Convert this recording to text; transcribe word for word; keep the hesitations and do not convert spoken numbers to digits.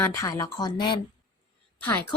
านถ่ายละครแน่น ถ่ายโฆ